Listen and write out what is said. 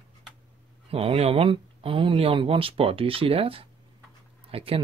Well, only on one spot. Do you see that? I can.